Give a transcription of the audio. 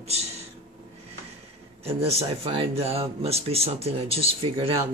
And this I find must be something I just figured out.